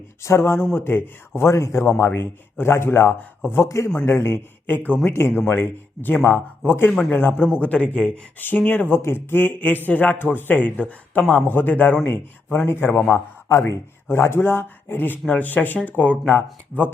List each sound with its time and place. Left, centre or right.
0.2 s speech: left
1.4 s a man's voice: left
2.0 s speech: left; by 8.2 s centre
8.4 s speech: left